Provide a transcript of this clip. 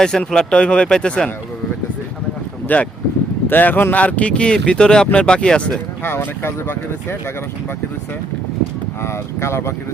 পাইছেন ফ্ল্যাটটা ওইভাবে পাইতেছেন? হ্যাঁ, ওইভাবে পাইতেছি। যাক, তা এখন আর কি কি ভিতরে আপনার বাকি আছে? হ্যাঁ, অনেক কাজে বাকি রয়েছে, ডেকোরেশন বাকি রয়েছে, আর কালার বাকি রয়েছে।